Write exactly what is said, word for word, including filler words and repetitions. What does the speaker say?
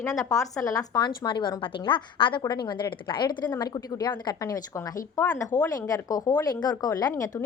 அந்த பார்சல் எல்லாம் ஸ்பாஞ்ச் மாதிரி வரும் பார்த்தீங்களா, அதை கூட நீங்கள் வந்து எடுத்துக்கலாம். எடுத்துட்டு இந்த மாதிரி குட்டி குட்டியாக வந்து கட் பண்ணி வச்சுக்கோங்க. இப்போ அந்த ஹோல் எங்கே இருக்கோ ஹோல் எங்கே இருக்கோ இல்லை நீங்கள் துணி.